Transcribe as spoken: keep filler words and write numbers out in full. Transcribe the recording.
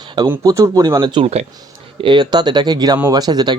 এবং প্রচুর পরিমাণে চুলকায়। অর্থাৎ এটাকে গ্রাম্য ভাষায় যেটা।